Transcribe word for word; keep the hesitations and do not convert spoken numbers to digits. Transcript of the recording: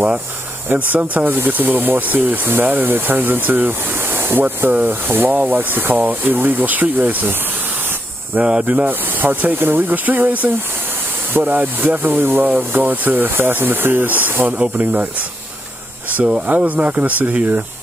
Lot. And sometimes it gets a little more serious than that, and it turns into what the law likes to call illegal street racing. Now, I do not partake in illegal street racing, but I definitely love going to Fast and the Furious on opening nights. So I was not gonna sit here.